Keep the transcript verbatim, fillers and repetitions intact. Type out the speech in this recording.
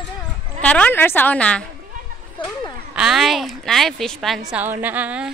Karon or sa una? Sa una. Ay, naay fish pan sa una.